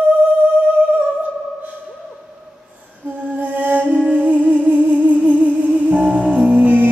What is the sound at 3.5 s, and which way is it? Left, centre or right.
Music, right.